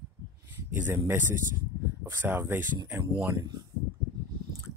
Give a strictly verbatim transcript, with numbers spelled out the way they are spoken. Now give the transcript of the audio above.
is a message of salvation and warning.